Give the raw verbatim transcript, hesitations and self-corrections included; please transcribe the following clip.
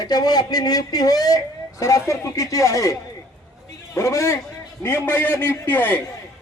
त्याच्यामुळे आपली नियुक्ती हे सरासर चुकीची आहे, बरोबर आहे? नियमबाह्य नियुक्ती आहे.